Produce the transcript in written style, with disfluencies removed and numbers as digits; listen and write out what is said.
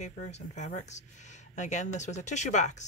Papers and fabrics. And again, this was a tissue box.